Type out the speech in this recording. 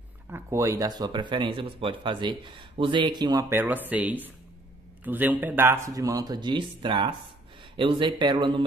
A cor aí da sua preferência, você pode fazer. Usei aqui uma pérola 6. Usei um pedaço de manta de strass. Eu usei pérola número